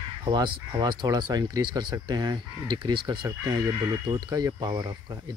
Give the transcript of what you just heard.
आवाज़ थोड़ा सा इंक्रीज़ कर सकते हैं, डिक्रीज़ कर सकते हैं। ये ब्लूटूथ का, ये पावर ऑफ का।